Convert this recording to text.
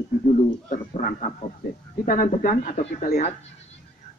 Lebih dulu terperangkap offside. Kita nantikan atau kita lihat.